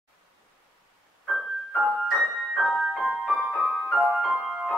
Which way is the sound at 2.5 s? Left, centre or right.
Centre.